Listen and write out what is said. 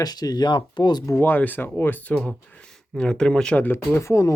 Нарешті я позбуваюся ось цього тримача для телефону.